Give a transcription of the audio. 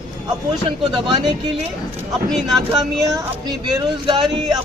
Opposition को दबाने के लिए अपनी नाकामियां, अपनी बेरोजगारी।